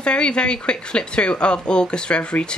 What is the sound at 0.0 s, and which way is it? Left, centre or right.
Speech, left.